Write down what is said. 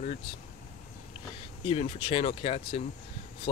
Even for channel cats and